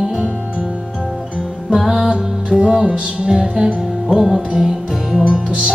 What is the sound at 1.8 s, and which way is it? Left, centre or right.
Music, centre.